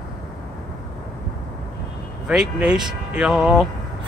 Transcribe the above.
Vape Nation, y'all.